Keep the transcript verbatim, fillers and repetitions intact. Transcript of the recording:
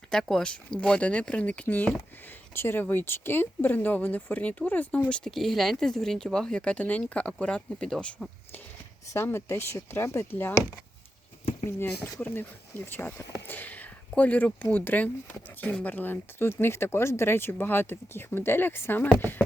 Також водонепроникні черевички, брендована фурнітура, знову ж таки, і гляньте, зверніть увагу, яка тоненька, акуратна підошва. Саме те, що треба для мініатюрних дівчаток. Кольору пудри Timberland. Тут в них також, до речі, багато в яких моделях саме.